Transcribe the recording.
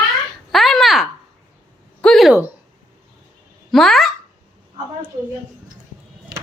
এই মা কই গেল মা? আবার কই গেল?